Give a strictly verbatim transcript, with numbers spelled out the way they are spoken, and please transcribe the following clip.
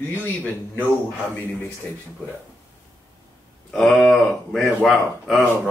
Do you even know how many mixtapes you put out? Uh, man, wow. Um,